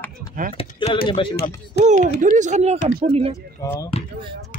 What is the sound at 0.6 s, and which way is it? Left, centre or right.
Speech, left.